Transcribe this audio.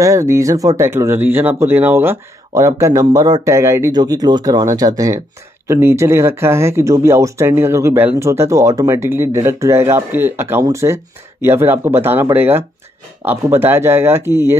है reason for tag closure, reason आपको देना होगा और आपका नंबर और टैग आईडी जो कि क्लोज करवाना चाहते हैं। तो नीचे लिख रखा है कि जो भी आउटस्टैंडिंग अगर कोई बैलेंस होता है तो ऑटोमेटिकली डिडक्ट हो जाएगा आपके अकाउंट से, या फिर आपको बताना पड़ेगा, आपको बताया जाएगा कि ये।